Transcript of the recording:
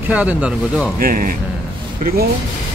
켜야 된다는 거죠? 네. 그리고.